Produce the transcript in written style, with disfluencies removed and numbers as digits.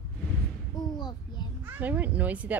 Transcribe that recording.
All of them. They weren't noisy that